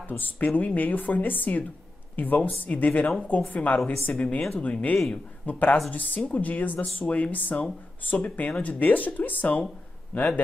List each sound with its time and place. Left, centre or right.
0.4 s speech: left